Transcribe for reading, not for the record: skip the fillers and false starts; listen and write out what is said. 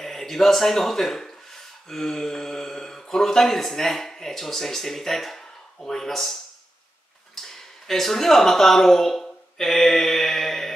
リバーサイドホテル、この歌にですね、挑戦してみたいと思います。それではまた。